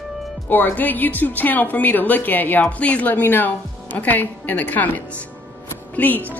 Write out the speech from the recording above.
Or a good YouTube channel for me to look at, y'all, please let me know, okay, in the comments. Please.